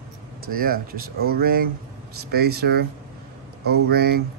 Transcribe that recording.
So yeah, just O-ring, spacer, O-ring.